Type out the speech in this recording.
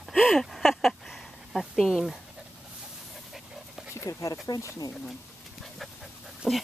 A theme. She could have had a French name then.